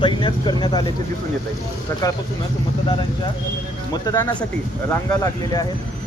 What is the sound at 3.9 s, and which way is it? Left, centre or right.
Speech, centre.